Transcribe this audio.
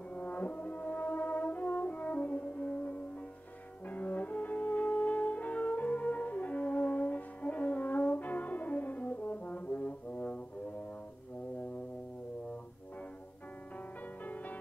(no speech)